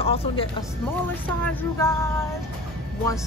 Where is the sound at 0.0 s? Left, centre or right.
Centre.